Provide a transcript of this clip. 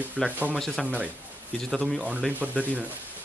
Platform असे सांगणार आहे की जिथं तुम्ही ऑनलाईन पद्धतीनं.